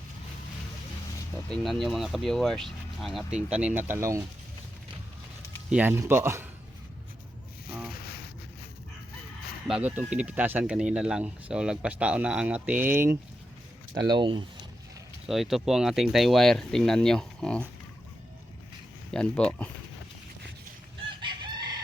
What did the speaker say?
So tingnan nyo mga ka-viewers ang ating tanim na talong. Yan po. Oh. Bago itong pinipitasan kanina lang. So lagpas tao na ang ating talong. So ito po ang ating tie wire. Tingnan nyo. Oh. Yan po.